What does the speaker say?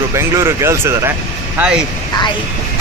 Bengaluru girls ಇದ್ದಾರೆ. Hi. Hi.